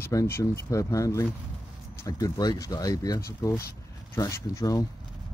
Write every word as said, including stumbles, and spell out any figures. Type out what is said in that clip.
Suspension, superb handling, a good brake, it's got A B S of course, traction control.